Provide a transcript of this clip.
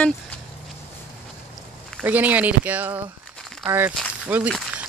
We're getting ready to go.